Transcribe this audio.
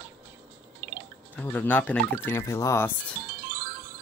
That would have not been a good thing if I lost.